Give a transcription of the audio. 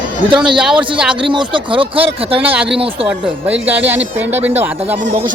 मित्रांनो, या वर्षीचा आगरी महोत्सव खरोखर खतरनाक आगरी महोत्सव वाटतोय. बैलगाडी आणि पेंडा बिंडा हातात आपण बघू.